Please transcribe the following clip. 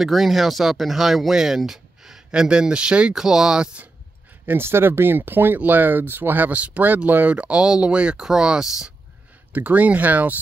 The greenhouse up in high wind, and then the shadecloth, instead of being point loads, will have a spread load all the way across the greenhouse.